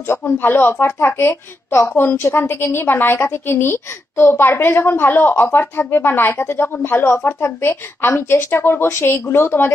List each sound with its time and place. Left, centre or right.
0.1 s a woman's voice: left